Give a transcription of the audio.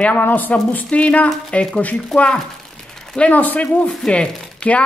Apriamo la nostra bustina, eccoci qua, le nostre cuffie che